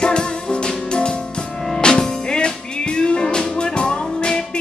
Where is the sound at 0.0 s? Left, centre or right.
Left.